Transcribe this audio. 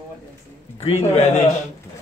Green radish.